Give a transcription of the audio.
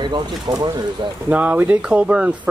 Are you going to Colburn or is that? No, we did Colburn.